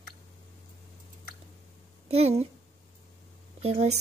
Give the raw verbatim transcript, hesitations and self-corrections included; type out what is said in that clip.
Then you go.